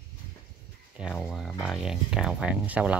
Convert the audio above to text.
Cao 3 gang, cao khoảng 65.